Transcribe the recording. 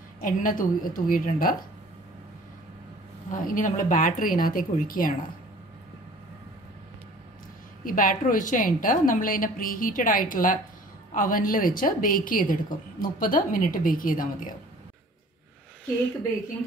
എണ്ണ തൂകിയിട്ടുണ്ട്. ഇനി നമ്മൾ ബാറ്ററി ഇതിനകത്തേക്ക് ഒഴിക്കുകയാണ്. ഈ ബാറ്റർ ഒഴിച്ച് കഴിഞ്ഞിട്ട് നമ്മളതിനെ പ്രീ ഹീറ്റഡ് ആയിട്ടുള്ള അവനിൽ വെച്ച് ബേക്ക് ചെയ്തെടുക്കും. 30 മിനിറ്റ് ബേക്ക് ചെയ്താൽ മതിയാവും. Cake baking.